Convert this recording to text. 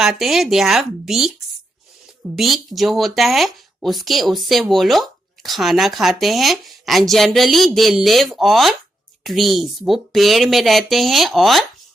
खाते हैं? They have beaks. Beak जो होता है उससे वो लोग खाना खाते हैं। And generally they live on trees. वो पेड़ में रहते हैं और।